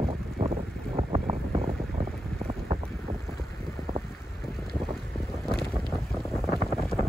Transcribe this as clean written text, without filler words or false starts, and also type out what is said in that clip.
(no speech)